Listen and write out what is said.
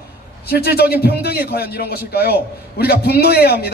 실질적인 평등이 과연 이런 것일까요? 우리가 분노해야 합니다.